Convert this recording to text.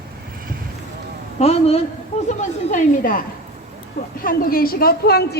다음은 호소문 순서입니다. 한국일시가 포항지.